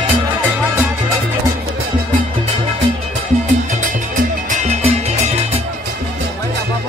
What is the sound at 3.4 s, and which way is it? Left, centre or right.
Music, right.